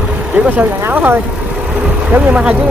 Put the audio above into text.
Chỉ có sơn dàn áo thôi, giống như mà hai chiếc.